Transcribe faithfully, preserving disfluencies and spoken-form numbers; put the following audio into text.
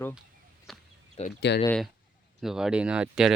તો અત્યારે વાડીના અત્યારે.